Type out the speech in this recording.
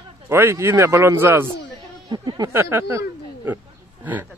אוי, הנה הבלון זז. זה בולבול.